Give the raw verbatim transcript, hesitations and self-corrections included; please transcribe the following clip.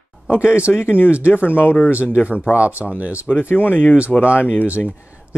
Okay, so you can use different motors and different props on this, but if you want to use what I'm using,